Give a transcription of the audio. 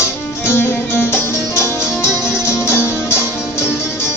(no speech)